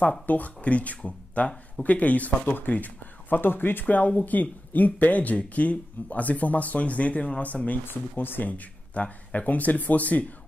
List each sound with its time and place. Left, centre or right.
0.3 s speech: left
3.8 s speech: left
7.8 s speech: left
8.5 s speech: left